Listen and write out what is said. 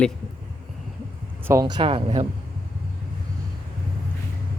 เหล็ก สองข้างนะครับ